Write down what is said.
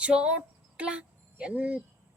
చోట్ల.